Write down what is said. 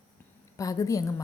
പകുതി അങ്ങ്.